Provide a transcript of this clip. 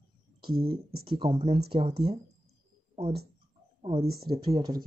कि इसकी कंपोनेंट्स क्या होती है और इस रेफ्रिजरेटर के।